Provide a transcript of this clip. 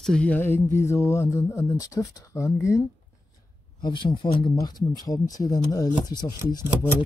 Hier irgendwie so an den Stift rangehen. Habe ich schon vorhin gemacht mit dem Schraubenzieher, dann lässt sich es auch schließen. Aber